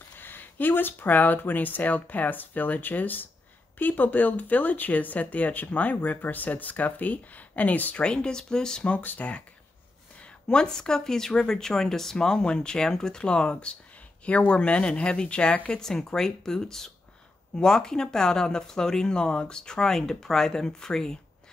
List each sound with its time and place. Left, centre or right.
0.2 s speech: left
8.0 s speech: centre
8.9 s speech: left
10.2 s speech: centre
15.8 s speech: centre